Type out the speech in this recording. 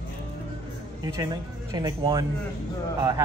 New Chain Link, Chain Link 1,